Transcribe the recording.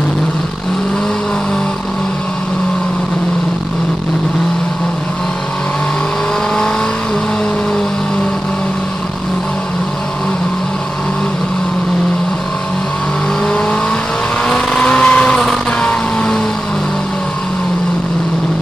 (no speech)